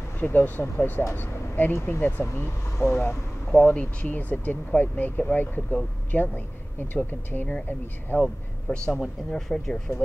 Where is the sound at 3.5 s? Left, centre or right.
Left.